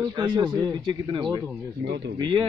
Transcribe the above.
ऐसे ऐसे नीचे कितने होंगे? बहुत होंगे। तो ये।